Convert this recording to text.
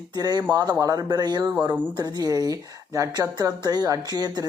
சித்திரை மாத வளர்பிறையில் வரும் திருதியை நட்சத்திரத்தை அட்சய.